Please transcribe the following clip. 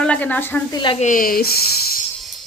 লাগে না, শান্তি লাগে। ইস।